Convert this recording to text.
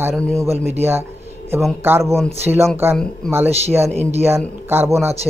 Iron removal media এবং carbon, Sri Lankan, Malaysian, Indian carbon আছে।